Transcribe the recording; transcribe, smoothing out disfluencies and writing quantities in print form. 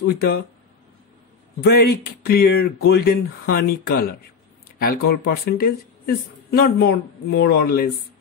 With a very clear golden honey color. Alcohol percentage is not more or less.